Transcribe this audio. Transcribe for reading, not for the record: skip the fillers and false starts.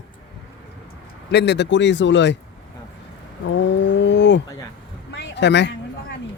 เล่นในตระกูลอีซูเลย ครับ โอ้ ประหยัด ไม่ ใช่ไหม ออกห่างมันบ่คะนี่